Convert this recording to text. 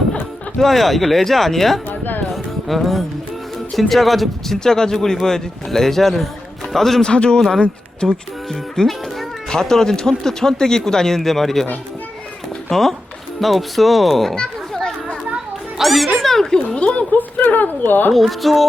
뚜아야, 이거 레자 아니야? 맞아요. 아, 진짜 가죽을 입어야지. 레자를. 나도 좀 사줘. 나는 저, 응? 다 떨어진 천떼기 입고 다니는데 말이야. 어? 나 없어. 아니, 맨날 이렇게 옷 없는 코스프레를 하는 거야? 어, 없어.